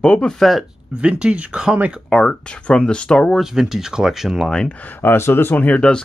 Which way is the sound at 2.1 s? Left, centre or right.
Centre.